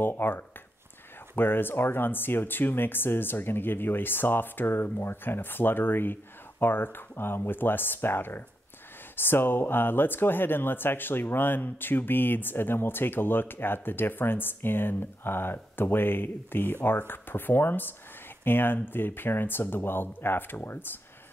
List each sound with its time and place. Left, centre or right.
0.0 s speech: left